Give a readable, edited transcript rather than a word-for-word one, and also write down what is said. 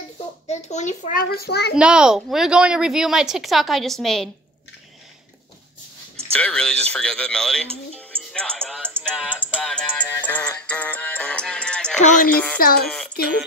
The 24 hours one? No, we're going to review my TikTok I just made. Did I really just forget that melody? Tony's so stupid.